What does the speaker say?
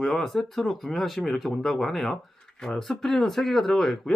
세트로 구매하시면 이렇게 온다고 하네요. 스프링은 3개가 들어가 있고요.